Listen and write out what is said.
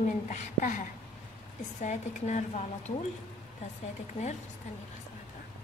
من تحتها ال sciatic nerve على طول. ده ال sciatic nerve، استني لحظة واحدة.